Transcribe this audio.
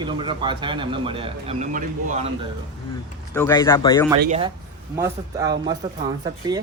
Kilometre પાછા આવીને એમને મળ્યા, એમને મળી બહુ આનંદ થયો. તો ગાઈઝ, આ ભાઈઓ મળી ગયા છે. મસ્ત મસ્ત થમ્સઅપ પીએ.